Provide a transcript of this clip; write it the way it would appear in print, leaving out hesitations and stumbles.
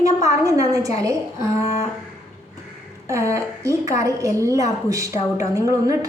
ഞാൻ പറഞ്ഞെന്താണെന്ന് വെച്ചാൽ ഈ കറി എല്ലാവർക്കും ഇഷ്ടമാവും കേട്ടോ. നിങ്ങളൊന്ന്.